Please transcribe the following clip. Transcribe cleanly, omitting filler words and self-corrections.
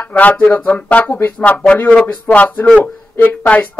राज्य र जनताको बीचमा बलियो र विश्वासिलो एकता।